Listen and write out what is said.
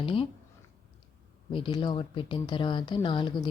మిడిల్లో ఒకటి పెట్టిన తర్వాత 4.